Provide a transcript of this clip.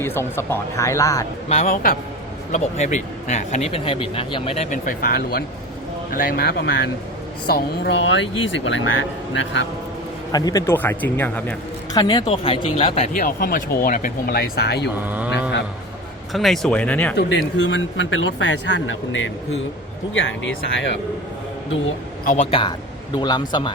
ทรงสปอร์ตท้ายลาด มาพร้อมกับระบบไฮบริดคันนี้เป็นไฮบริดนะ ยังไม่ได้เป็นไฟฟ้าล้วน แรงม้าประมาณ 220 กว่าแรงม้านะครับ อันนี้เป็นตัวขายจริงยังครับเนี่ย คันนี้ตัวขายจริงแล้วแต่ที่เอาเข้ามาโชว์นะเป็นพวงมาลัยซ้ายอยู่นะครับ ข้างในสวยนะเนี่ย จุดเด่นคือมันเป็นรถแฟชั่นนะคุณเนม คือทุกอย่างดีไซน์แบบ ดูอวกาศ ดูล้ำสมัย